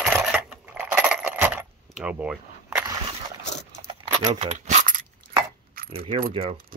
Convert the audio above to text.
Oh boy. Okay. Now here we go.